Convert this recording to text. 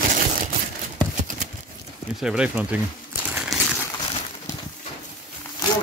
Vi ser vad det är för någonting.